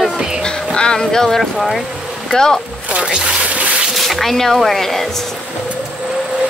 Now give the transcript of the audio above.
Go a little forward. Go forward. I know where it is.